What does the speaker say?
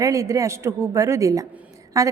ಅರಳಿದರೆ ಅಷ್ಟು ಹೂ ಬರುವುದಿಲ್ಲ. ಆದ.